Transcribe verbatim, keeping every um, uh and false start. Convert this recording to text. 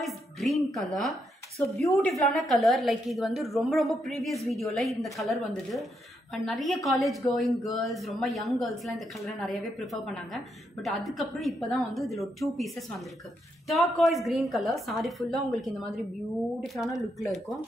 Green colour. So பியூட்டிஃபுல்லான colour. Like இது வந்து ரொம்ப ரொம்ப ப்ரீவியஸ் வீடியோவில் இந்த கலர் வந்தது. அண்ட் நிறைய college going girls, ரொம்ப யங் கேர்ள்ஸ்லாம் இந்த கலரை நிறையவே ப்ரிஃபர் பண்ணாங்க. பட் அதுக்கப்புறம் இப்போ தான் வந்து இதில் ஒரு டூ பீசஸ் வந்திருக்கு. Turquoise green colour saree ஃபுல்லாக உங்களுக்கு இந்த மாதிரி பியூட்டிஃபுல்லான லுக்கில் இருக்கும்.